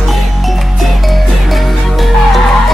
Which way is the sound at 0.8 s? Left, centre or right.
Centre.